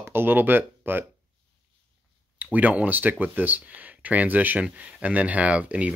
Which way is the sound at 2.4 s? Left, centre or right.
Right.